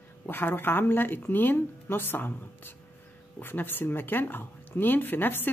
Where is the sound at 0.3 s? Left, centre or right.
Left.